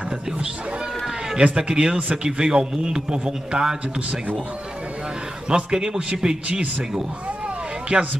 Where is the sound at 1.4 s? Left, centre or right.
Right.